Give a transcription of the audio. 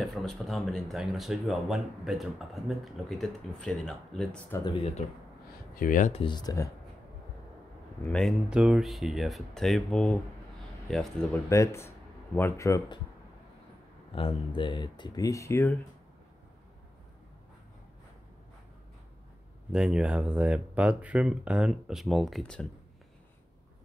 From Spotahome Benito, I'm gonna show you a one-bedroom apartment located in Fredina. Let's start the video tour. Here we are, this is the main door. Here you have a table, you have the double bed, wardrobe, and the TV here. Then you have the bathroom and a small kitchen.